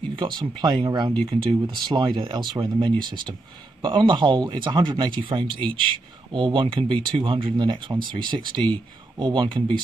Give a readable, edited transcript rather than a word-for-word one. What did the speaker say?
You've got some playing around you can do with the slider elsewhere in the menu system. But on the whole, it's 180 frames each, or one can be 200 and the next one's 360, or one can be